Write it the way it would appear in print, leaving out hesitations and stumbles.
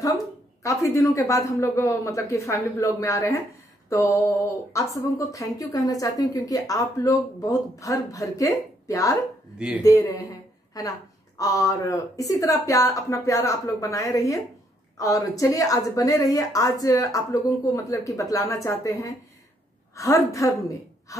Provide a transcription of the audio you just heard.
हम काफी दिनों के बाद हम लोग मतलब कि फैमिली ब्लॉग में आ रहे हैं, तो आप सबको thank you कहना चाहती हूँ क्योंकि आप लोग बहुत भर भर के प्यार दे रहे हैं, है ना। और इसी तरह प्यार, अपना प्यार आप लोग बनाए रहिए। और चलिए आज बने रहिए। आज आप लोगों को मतलब कि बतलाना चाहते हैं, हर धर्म में।